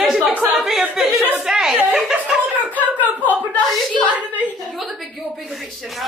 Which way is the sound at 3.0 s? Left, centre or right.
Left.